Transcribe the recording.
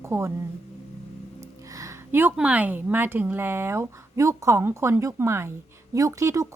คน ยุคใหม่มาถึงแล้ว ยุคของคนยุคใหม่ ยุคที่ทุก